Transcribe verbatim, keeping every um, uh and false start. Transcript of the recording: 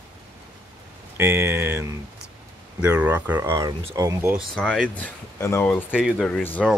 and the rocker arms on both sides, and I will tell you the result.